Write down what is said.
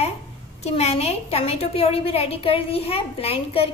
कि मैंने tomato puree भी रेडी कर दी है ब्लेंड कर।